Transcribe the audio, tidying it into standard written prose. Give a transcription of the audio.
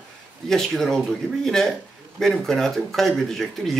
Eskiden olduğu gibi yine benim kanaatim kaybedecektir.